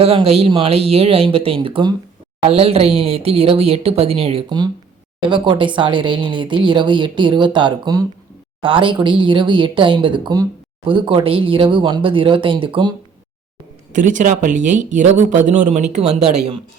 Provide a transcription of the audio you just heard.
சிவகங்கையில் மாலை 7:55க்கும், கல்லல் ரயில் நிலையத்தில் இரவு 8:17க்கும், தேவக்கோட்டை சாலை ரயில் நிலையத்தில் இரவு 8:26க்கும், காரைக்குடியில் இரவு 8:50க்கும், புதுக்கோட்டையில் இரவு 9:25க்கும், திருச்சிராப்பள்ளியை இரவு 11 மணிக்கு வந்தடையும்.